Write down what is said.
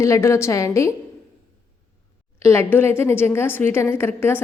లడ్డూలు వచ్చాయండి. లడ్డూలు అయితే నిజంగా స్వీట్ అనేది కరెక్ట్గా.